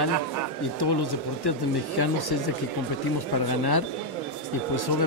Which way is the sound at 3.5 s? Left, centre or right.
Left.